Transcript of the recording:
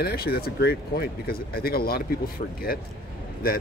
And actually, that's a great point, because I think a lot of people forget that.